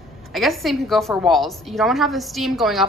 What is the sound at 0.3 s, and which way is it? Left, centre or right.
A woman's voice, centre.